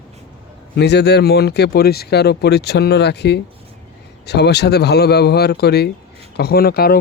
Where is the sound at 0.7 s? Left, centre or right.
Left.